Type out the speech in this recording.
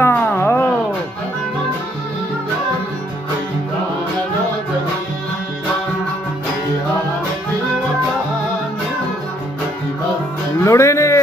او۔ لڑینے۔